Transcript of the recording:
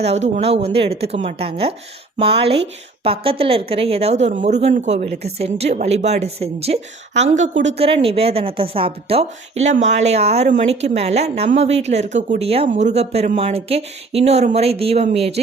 அதாவது உணவு வந்து எடுத்துக்க மாட்டாங்க. மாலை பக்கத்தில் இருக்கிற ஏதாவது ஒரு முருகன் கோவிலுக்கு சென்று வழிபாடு செஞ்சு அங்கே கொடுக்குற நிவேதனத்தை சாப்பிட்டோம், இல்லை மாலை 6 மணிக்கு மேலே நம்ம வீட்டில் இருக்கக்கூடிய முருகப்பெருமானுக்கே இன்னொரு முறை தீபம் ஏற்றி.